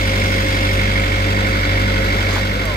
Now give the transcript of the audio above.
(no speech)